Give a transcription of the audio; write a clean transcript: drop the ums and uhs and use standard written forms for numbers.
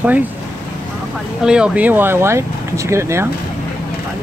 Please? A Leo beer while I wait. Can she get it now?